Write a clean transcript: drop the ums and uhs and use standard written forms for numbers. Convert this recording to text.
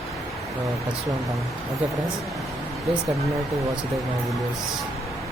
టచ్లో ఉంటాను. Okay friends, please continue to watch my videos.